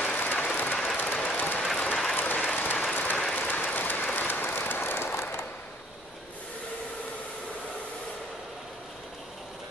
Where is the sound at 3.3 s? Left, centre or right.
Left.